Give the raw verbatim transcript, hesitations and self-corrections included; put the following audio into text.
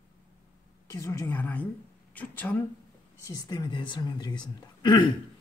기술 중에 하나인 추천 시스템에 대해 설명드리겠습니다.